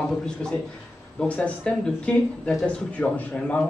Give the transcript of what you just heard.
Un peu plus ce que c'est. Donc c'est un système de quai d'infrastructure. Généralement,